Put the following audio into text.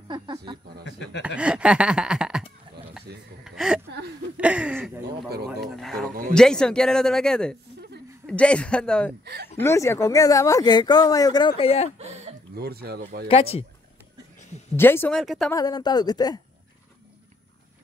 Sí, para cinco. Para cinco. No, pero no. Jason, ¿quiere el otro paquete? Jason, no. Lucia, con esa más que coma, yo creo que ya. Lurcia lo va a llevar. Cachi. Jason es el que está más adelantado que usted.